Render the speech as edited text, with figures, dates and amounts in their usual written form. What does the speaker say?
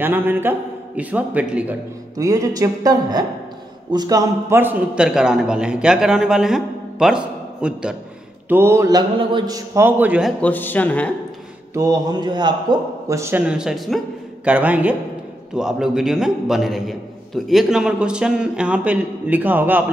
क्या नाम है इनका? ईश्वर पेटलीकर। तो ये जो चैप्टर है उसका हम प्रश्न उत्तर कराने वाले हैं। क्या कराने वाले हैं? प्रश्न उत्तर। तो लगभग लगभग 6 गो जो है क्वेश्चन है, तो हम जो है आपको क्वेश्चन आंसर इसमें करवाएंगे, तो आप लोग वीडियो में बने रहिए। तो एक नंबर क्वेश्चन यहाँ पे लिखा होगा आप।